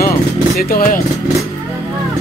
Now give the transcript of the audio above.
Oh, dito kayo.